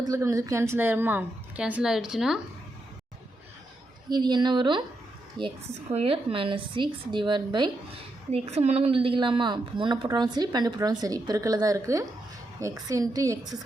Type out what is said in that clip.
இருக்கிறது கேன்சல் ஆயிருமா? கேன்சல் ஆகிடுச்சுன்னா இது என்ன வரும்? X square minus six divide by இந்த எக்ஸை முன்ன கொண்டு எழுதிக்கலாமா? முன்ன போட்டாலும் சரி, பின்னாடி போட்டாலும் சரி, பெருக்கல தான் இருக்குது. X into X.